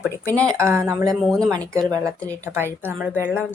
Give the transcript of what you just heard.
പിന്നെ നമ്മൾ 3 മണിക്കൂർ വെള്ളത്തിലിട്ട പരിപ്പ് നമ്മൾ വെള്ളം.